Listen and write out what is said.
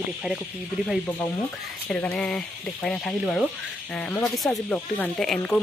দেখুৱাই থাকোঁ কি বুলি ভাবিব বাৰু মোক, সেইটো কাৰণে দেখুৱাই নাথাকিলোঁ। আৰু মই ভাবিছোঁ আজি ব্লগটো ইমানতে এণ্ড কৰোঁ।